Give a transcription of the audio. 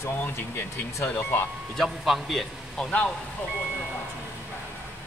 观光景点停车的话比较不方便。哦，那我们透过这个。